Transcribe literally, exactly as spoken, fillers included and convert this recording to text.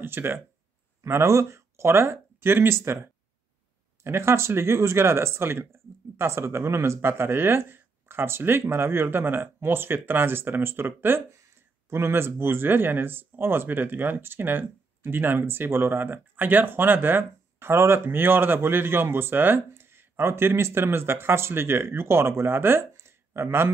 Ichida. Mana bu qora termistor. Ya'ni qarshiligi o'zgaradi issiqlik ta'sirida. Bunimiz batareya, qarshilik. Mana bu yerda mana MOSFET tranzistorimiz turibdi. Bunimiz buzer, ya'ni ovoz beradigan kichkina dinamik desak bo'laveradi. Agar xonada harorat me'yorida bo'ladigan bo'lsa, mana bu termistorimizda qarshiligi yuqori bo'ladi.